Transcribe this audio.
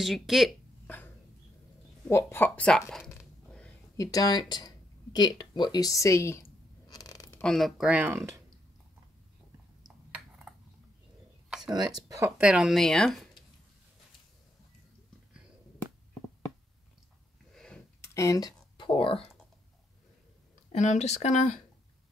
You get what pops up. You don't get what you see on the ground. So let's pop that on there and pour. And I'm just gonna